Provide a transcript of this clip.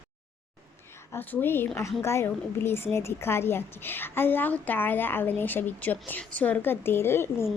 അസൂയയും അഹങ്കാരവും ഇബ്ലീസിനെ ധിക്കാരിയാക്കി. അല്ലാഹു തആല അവനെ ശപിച്ചു. സ്വർഗത്തിൽ.